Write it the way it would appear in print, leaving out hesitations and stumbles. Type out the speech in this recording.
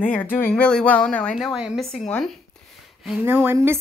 They are doing really well. Now, I know I am missing one. I know I'm missing.